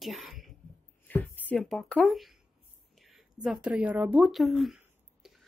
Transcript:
Всем пока. Завтра я работаю.